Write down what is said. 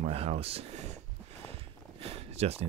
My house, just in.